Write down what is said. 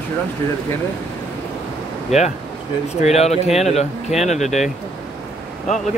Shirt on straight out of Canada? Yeah. Straight out of Canada. Canada Day. Oh, look.